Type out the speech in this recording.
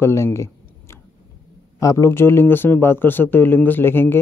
कर लेंगे। आप लोग जो लैंग्वेज में बात कर सकते हो लैंग्वेज लिखेंगे।